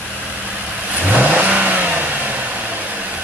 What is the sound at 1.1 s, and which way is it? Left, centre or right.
Vehicle, centre.